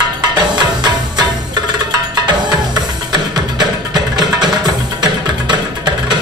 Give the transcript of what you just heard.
(no speech)